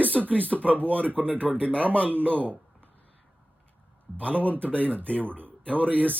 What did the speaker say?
యేసుక్రీస్తు ప్రభు వారికి ఉన్నటువంటి నామాల్లో బలవంతుడైన దేవుడు ఎవరు? యేసు.